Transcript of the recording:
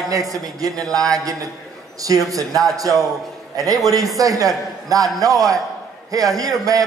Next to me, getting in line, getting the chips and nachos, and they wouldn't even say nothing, not knowing, hell, he the man.